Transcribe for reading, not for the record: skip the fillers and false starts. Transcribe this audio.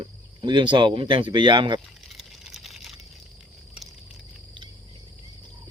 มื้ออื่นเช้าผมจังสิไปยามครับ